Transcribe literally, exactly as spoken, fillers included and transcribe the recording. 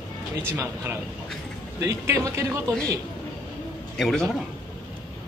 いちまん払う。で、いっかい負けるごとに。え、俺が払うの？